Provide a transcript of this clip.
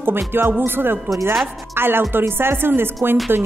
Cometió abuso de autoridad al autorizarse un descuento en